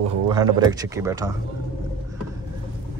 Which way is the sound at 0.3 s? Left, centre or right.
Centre.